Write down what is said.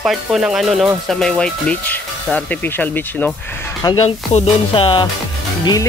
Part po ng ano, no, sa may White Beach, sa artificial beach, no. Hanggang po doon sa gilid.